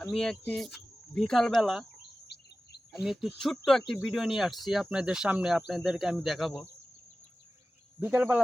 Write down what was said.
আমি একটি বিকালবেলা আমি একটি ছোট্ট একটি ভিডিও নিয়ে আসছি আপনাদের সামনে, আপনাদেরকে আমি দেখাবো। বিকালবেলা।